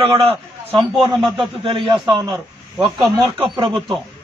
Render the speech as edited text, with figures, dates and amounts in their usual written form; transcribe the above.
కూడా సంపూర్ణ మద్దతు తెలియజేస్తా ఉన్నారు. ఒక్క మూర్ఖ ప్రభుత్వం.